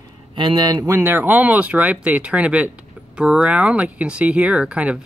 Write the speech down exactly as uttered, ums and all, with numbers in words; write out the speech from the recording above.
And then when they're almost ripe, they turn a bit brown, like you can see here, or kind of